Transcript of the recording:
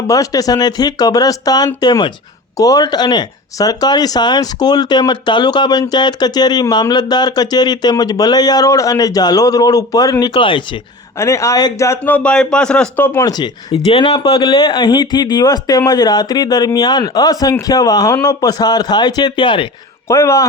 બસ સ્ટેશનેથી કબ્રસ્તાન તેમજ કોર્ટ અને સરકારી સાયન્સ સ્કૂલ તેમજ તાલુકા પંચાયત કચેરી, મામલતદાર કચેરી તેમજ બલૈયા રોડ અને ઝાલોદ રોડ ઉપર નીકળાય છે અને આ એક જાતનો બાયપાસ રસ્તો પણ છે, જેના પગલે અહીંથી દિવસ તેમજ રાત્રિ દરમિયાન અસંખ્ય વાહનો પસાર થાય છે. ત્યારે કોઈ વાહન.